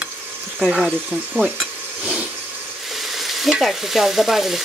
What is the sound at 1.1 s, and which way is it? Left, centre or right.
Stir, centre.